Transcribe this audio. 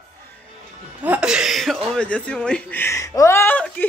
Oh, bellísimo. Oh, aquí.